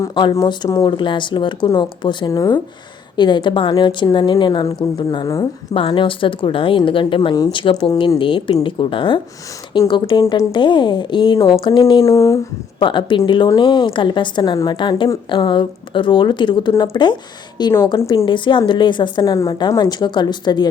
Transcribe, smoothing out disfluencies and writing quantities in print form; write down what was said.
Almost 3 గ్లాసుల వరకు నూక పోసాను. ఇదైతే బాగానే వచ్చిందని నేను అనుకుంటున్నాను. బాగానే వస్తుంది కూడా, ఎందుకంటే మంచిగా పొంగింది పిండి కూడా. ఇంకొకటి ఏంటంటే ఈ నూకని నేను పిండిలోనే కలిపేస్తాను అనమాట. అంటే రోలు తిరుగుతున్నప్పుడే ఈ నూకను పిండేసి అందులో వేసేస్తాను అనమాట, మంచిగా కలుస్తుంది.